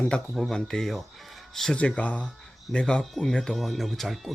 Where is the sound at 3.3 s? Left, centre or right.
Centre.